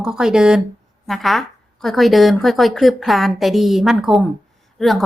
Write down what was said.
ค่อยๆเดินนะคะ ค่อยๆเดิน ค่อยๆ คลืบคลานแต่ดีมั่นคง เรื่อง